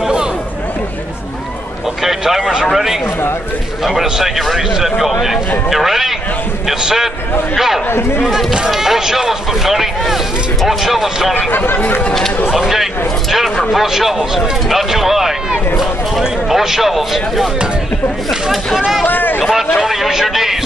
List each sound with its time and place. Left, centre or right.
2.0 s speech: centre
13.7 s speech: centre
19.0 s speech: left
19.4 s speech: centre